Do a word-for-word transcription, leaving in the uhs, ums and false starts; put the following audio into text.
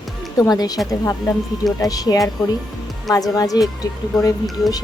তোমাদের সাথে ভাবলাম ভিডিওটা শেয়ার করি। মাঝে মাঝে একটু একটু করে ভিডিও।